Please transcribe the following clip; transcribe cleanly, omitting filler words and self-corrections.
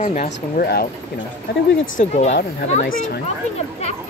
Our mask when we're out, you know. I think we can still go out and have a nice time.